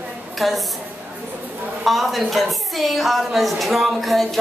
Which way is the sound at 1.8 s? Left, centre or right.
Centre.